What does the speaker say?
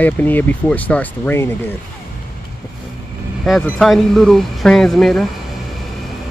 Up in the air before it starts to rain again. Has a tiny little transmitter.